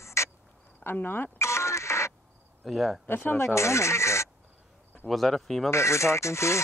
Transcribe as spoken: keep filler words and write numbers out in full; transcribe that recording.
I'm not? Yeah. That sounds like a woman. Yeah. Was that a female that we're talking to?